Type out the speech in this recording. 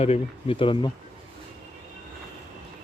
आहे मित्रांनो.